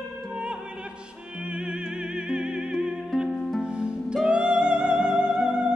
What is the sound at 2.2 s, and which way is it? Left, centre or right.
Music, centre.